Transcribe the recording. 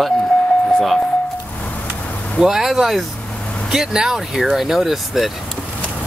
Button is off. Well, as I was getting out here, I noticed that